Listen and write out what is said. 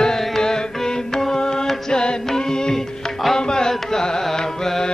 విమోచని అమతాప.